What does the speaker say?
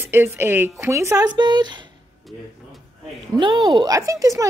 Is a queen size bed? No, I think this might